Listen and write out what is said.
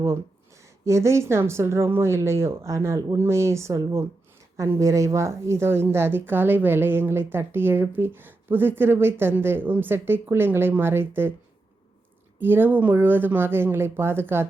எதை நாம் சொல்கிறோமோ இல்லையோ, ஆனால் உண்மையை சொல்வோம். அன்பிறைவா, இதோ இந்த அதிகாலை வேளை எங்களை தட்டி எழுப்பி புது கிருபை தந்து உம் செட்டைக்குள் எங்களை மறைத்து இரவு முழுவதுமாக எங்களை பாதுகாத்து.